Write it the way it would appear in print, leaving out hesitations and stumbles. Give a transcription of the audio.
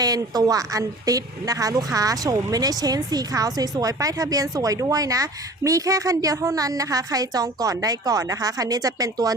เป็นตัวอันติดนะคะ ลูกค้าโฉมไม่ได้ change สีขาวสวยๆ ป้ายทะเบียนสวยด้วยนะ มีแค่คันเดียวเท่านั้นนะคะ ใครจองก่อนได้ก่อนนะคะ คันนี้จะเป็นตัว